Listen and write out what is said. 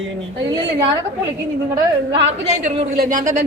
ഇല്ല, ഞാനൊക്കെ പൊളിക്കും. നിങ്ങളുടെ ആർക്കും ഞാൻ ഇന്റർവ്യൂ കൊടുക്കില്ല, ഞാൻ തന്നെ.